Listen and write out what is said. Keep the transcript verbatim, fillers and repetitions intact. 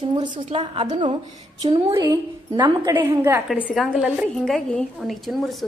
ಚುನ್ಮುರಿ ಸೂಸ್ಲ. ಅದನ್ನು ಚುನ್ಮುರಿ ನಮ್ಮ ಕಡೆ ಹಂಗೆ ಆ ಕಡೆ ಸಿಗಂಗಿಲ್ಲಲ್ರಿ, ಹಿಂಗಾಗಿ ಅವನಿಗೆ ಚುನ್ಮುರಿ.